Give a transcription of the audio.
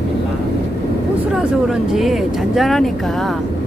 호수라서 그런지 잔잔하니까.